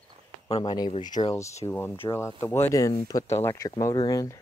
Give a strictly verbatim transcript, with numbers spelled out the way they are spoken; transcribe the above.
one of my neighbor's drills to um, drill out the wood and put the electric motor in.